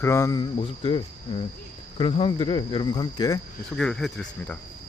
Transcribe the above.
그런 모습들, 그런 상황들을 여러분과 함께 소개를 해드렸습니다.